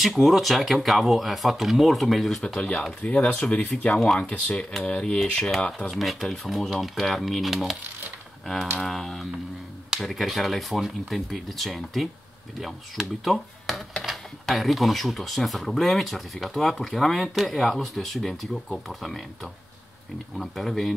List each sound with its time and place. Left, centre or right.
0.0 s speech: centre
2.4 s speech: left
3.9 s speech: centre
4.2 s speech: left
5.9 s speech: centre
8.8 s speech: centre
20.3 s speech: centre